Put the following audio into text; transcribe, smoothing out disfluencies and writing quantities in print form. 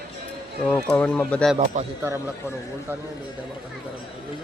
તો કોમેન્ટમાં બધાય બાપા સીતારામ લખવાનું ભૂલતા નહીં, બધા બાપા સીતારામ કરી દેજો.